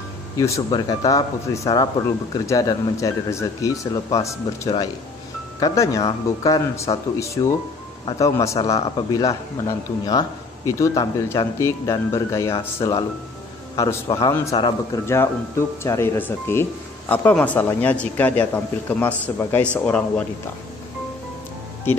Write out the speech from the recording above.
Yusof berkata Puteri Sarah perlu bekerja dan mencari rezeki selepas bercerai. Katanya bukan satu isu atau masalah apabila menantunya itu tampil cantik dan bergaya selalu. Harus faham Sarah bekerja untuk cari rezeki. Apa masalahnya jika dia tampil kemas sebagai seorang wanita? Tidak.